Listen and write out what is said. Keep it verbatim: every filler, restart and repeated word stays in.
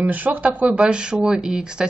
Мешок такой большой. И, кстати,